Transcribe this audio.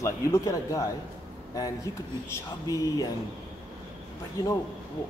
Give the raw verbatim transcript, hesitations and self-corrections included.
Like you look at a guy and he could be chubby and, but you know,